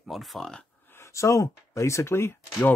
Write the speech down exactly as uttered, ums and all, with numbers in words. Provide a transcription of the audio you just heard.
modifier. So basically, your